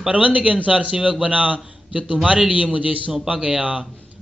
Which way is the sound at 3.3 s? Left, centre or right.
Right.